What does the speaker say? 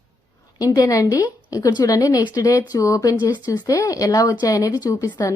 ఇంతేనండి. ఇక్కడ చూడండి, next day open చేసి చూస్తే ఎలా వచ్చాయనేది చూపిస్తాను.